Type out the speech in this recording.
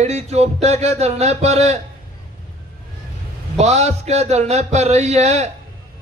चोपटे के धरने पर, बांस के धरने पर रही है।